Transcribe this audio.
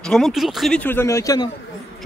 Je remonte toujours très vite sur les américaines, hein.